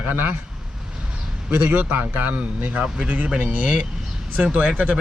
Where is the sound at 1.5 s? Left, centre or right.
Right.